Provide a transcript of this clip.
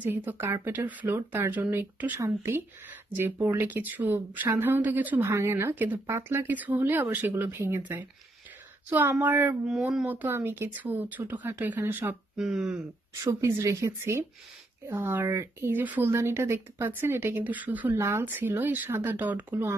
যেহেতু কার্পেটের ফ্লোর, তার জন্য একটু শান্তি যে পড়লে কিছু সাধারণত কিছু ভাঙে না, কিন্তু পাতলা কিছু হলে আবার সেগুলো ভেঙে যায়। সো আমার মন মতো আমি কিছু ছোটখাটো এখানে সব শোপিস রেখেছি। আর এই যে ফুলদানিটা দেখতে পাচ্ছেন, এটা কিন্তু শুধু লাল ছিল, এই সাদা ডটগুলো।